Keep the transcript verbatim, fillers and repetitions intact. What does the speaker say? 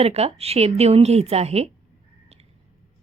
का शेप देऊन घ्यायचा आहे.